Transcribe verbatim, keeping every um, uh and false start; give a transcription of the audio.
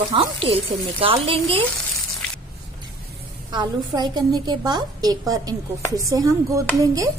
हम तेल से निकाल लेंगे। आलू फ्राई करने के बाद एक बार इनको फिर से हम गोद लेंगे।